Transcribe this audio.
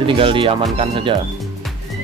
Tinggal diamankan saja.